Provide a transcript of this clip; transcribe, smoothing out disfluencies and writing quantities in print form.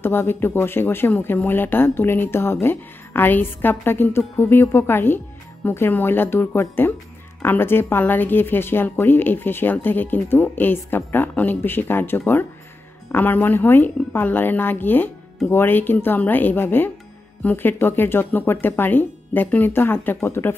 ভাবে একটু ঘষে ঘষে মুখের ময়লাটা তুলে নিতে হবে। আর এই স্ক্রাবটা কিন্তু খুবই উপকারী মুখের ময়লা দূর করতে। আমরা যে পার্লারে গিয়ে ফেসিয়াল করি, এই ফেসিয়াল থেকে কিন্তু এই স্ক্রাবটা অনেক বেশি কার্যকর। আমার মনে হয় পার্লারে না গিয়ে ঘরেই কিন্তু আমরা এইভাবে মুখের ত্বকের যত্ন করতে পারি। দেখলেনই তো হাতটা কতটা